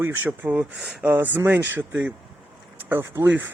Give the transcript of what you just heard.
Щоб зменшити вплив.